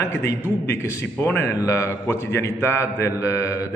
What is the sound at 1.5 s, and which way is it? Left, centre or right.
Speech, left.